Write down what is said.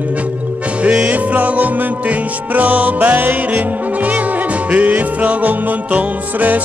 Ik vraag om een tinsproberen. Ik vraag om een dansres.